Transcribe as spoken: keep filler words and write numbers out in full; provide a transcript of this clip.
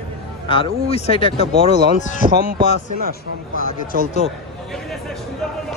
আর ওই সাইডে একটা বড় লঞ্চ, শম্পা আছে না, শম্পা আগে চলতো।